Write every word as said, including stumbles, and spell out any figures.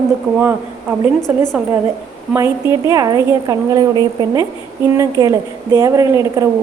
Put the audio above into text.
இருந்துக்குவான் அப்படின்னு சொல்லி சொல்கிறாரு. மைத்தீட்டிய அழகிய கண்களை உடைய பெண்ணு, இன்னும் கேளு. தேவர்கள் எடுக்கிற.